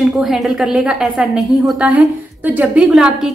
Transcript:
को हैंडल कर लेगा, ऐसा नहीं होता है। तो जब भी गुलाब की